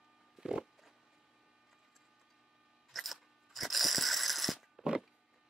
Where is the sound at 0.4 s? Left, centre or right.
Centre.